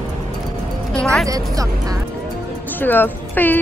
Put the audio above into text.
我们直接撞他。是个非。